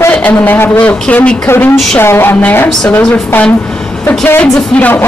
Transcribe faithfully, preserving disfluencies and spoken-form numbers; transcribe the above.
And then they have a little candy coating shell on there. So those are fun for kids if you don't want.